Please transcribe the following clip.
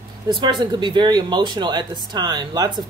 This person could be very emotional at this time. Lots of